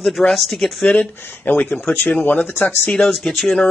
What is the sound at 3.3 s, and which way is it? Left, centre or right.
Speech, centre.